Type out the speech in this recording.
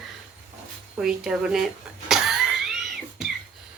ওইটা মানে।